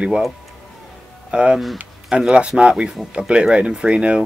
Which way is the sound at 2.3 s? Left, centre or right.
Right.